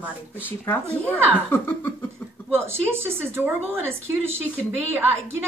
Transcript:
But she probably would. Well, she is just as adorable and as cute as she can be.